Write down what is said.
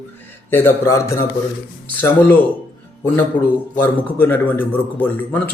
లేదా ప్రార్థనా పరులు, శ్రమలో ఉన్నప్పుడు వారు మొక్కుకున్నటువంటి మొక్కుబడులు మనం.